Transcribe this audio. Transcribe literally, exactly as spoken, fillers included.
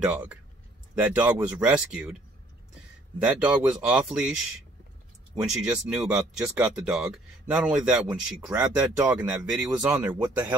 Dog. That dog was rescued. That dog was off leash when she just knew about, just got the dog. Not only that, when she grabbed that dog and that video was on there, what the hell?